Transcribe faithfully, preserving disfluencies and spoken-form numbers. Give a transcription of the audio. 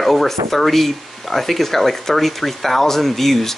Over thirty, I think it's got like thirty-three thousand views.